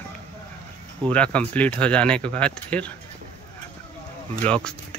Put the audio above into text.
पूरा कंप्लीट हो जाने के बाद फिर ब्लॉग्स।